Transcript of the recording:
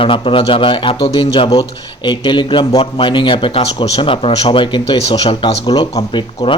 কারণ আপনারা যারা এতদিন যাবৎ এই টেলিগ্রাম বট মাইনিং অ্যাপে কাজ করছেন, আপনারা সবাই কিন্তু এই সোশ্যাল টাস্কগুলো কমপ্লিট করা।